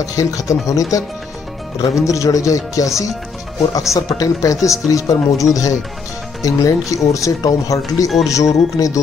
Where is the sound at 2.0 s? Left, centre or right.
Left.